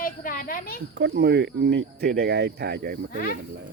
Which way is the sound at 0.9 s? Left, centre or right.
Right.